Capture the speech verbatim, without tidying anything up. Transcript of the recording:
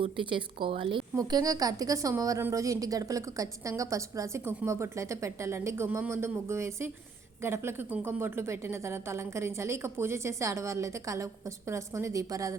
పూర్తి చేసుకోవాలి. ముఖ్యంగా కార్తీక సోమవారం రోజు ఇంటి గడపలకు ఖచ్చితంగా పసుపు రాసి కుంకుమ బొట్లు అయితే పెట్టాలండి. గుమ్మం ముందు ముగ్గు వేసి గడపలకు కుంకుమ బొట్లు పెట్టిన తర్వాత అలంకరించాలి. ఇక పూజ చేసే ఆడవాళ్ళు అయితే కాళ్ళకు పసుపు రాసుకొని దీపారాధన.